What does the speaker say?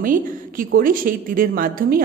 কি করি, সেই তীরের মাধ্যমেই।